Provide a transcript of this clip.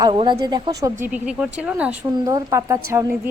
আর ওরা যে দেখো সবজি বিক্রি করছিল না, সুন্দর পাতার ছাউনি দিয়ে।